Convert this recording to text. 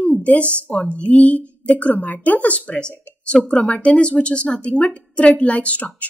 This only the chromatin is present. So chromatin is which is nothing but thread-like structure.